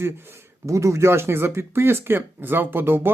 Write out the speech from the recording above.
Буду вдячний за підписки, за вподобайки.